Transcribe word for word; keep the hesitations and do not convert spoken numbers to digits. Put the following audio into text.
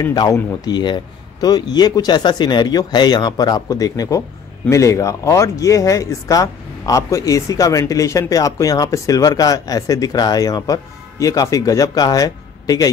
Down होती है। तो ये कुछ ऐसा सिनेरियो है यहाँ पर आपको देखने को मिलेगा। और ये है इसका आपको एसी का वेंटिलेशन पे आपको यहाँ पे सिल्वर का ऐसे दिख रहा है यहाँ पर, ये काफ़ी गजब का है, ठीक है।